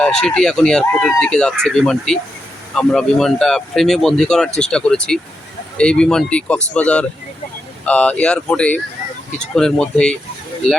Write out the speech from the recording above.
সেটি এখন এয়ারপোর্টের দিকে যাচ্ছে বিমানটি। আমরা বিমানটা ফ্রেমে বন্দি করার চেষ্টা করেছি। এই বিমানটি কক্সবাজার এয়ারপোর্টে কিছুক্ষণের মধ্যেই।